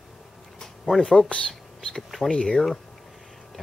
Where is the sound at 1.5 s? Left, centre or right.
Centre.